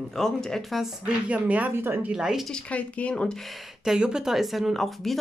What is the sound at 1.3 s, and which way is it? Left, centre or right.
Speech, right.